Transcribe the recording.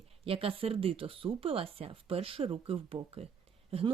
яка сердито супилася, вперши руки в боки.